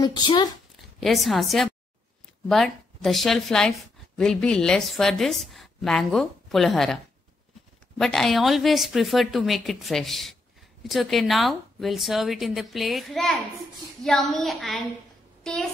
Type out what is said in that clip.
Mixture? Yes, Hasya, but the shelf life will be less for this mango pulihora. But I always prefer to make it fresh. It's okay, now we'll serve it in the plate. Friends, yummy and tasty.